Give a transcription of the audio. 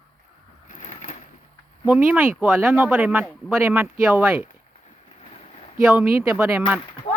บ่มีไม้กอดแล้วเนาะ บ่ได้มัด บ่ได้มัดเกี่ยวไว้ เกี่ยวมีแต่บ่ได้มัด